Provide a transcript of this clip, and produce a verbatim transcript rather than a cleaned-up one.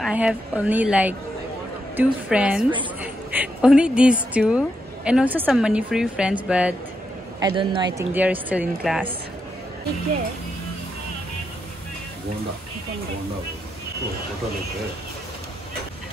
I have only like two friends, only these two, and also some Manipuri friends, but I don't know, I think they are still in class. Gonda. Gonda. Oh, photo.